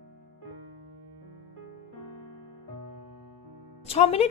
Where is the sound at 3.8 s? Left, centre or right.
Centre.